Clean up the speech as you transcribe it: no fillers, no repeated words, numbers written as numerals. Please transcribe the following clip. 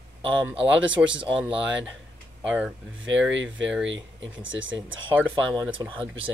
A lot of the sources online are very, very inconsistent. It's hard to find one that's 100%